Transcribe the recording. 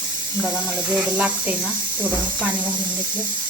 बघा, मला जेवढं लागते ना तेवढं मी पाणी घालून घेतलं.